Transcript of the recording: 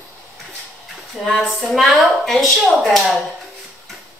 Laatste maal en show girl.